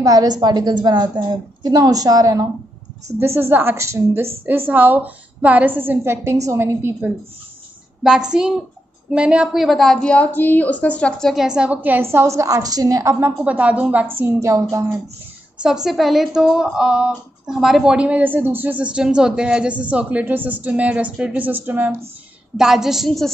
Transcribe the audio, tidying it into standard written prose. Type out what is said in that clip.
Virus particles बनाता है। कितना होशियार है ना। So this is the action, this is how virus is infecting so many people. Vaccine मैंने आपको ये बता दिया कि उसका स्ट्रक्चर कैसा है, वो कैसा उसका एक्शन है। अब मैं आपको बता दूँ वैक्सीन क्या होता है। सबसे पहले तो हमारे बॉडी में जैसे दूसरे सिस्टम्स होते हैं, जैसे सर्कुलेटरी सिस्टम है, रेस्पिरेटरी सिस्टम है, डाइजेशन।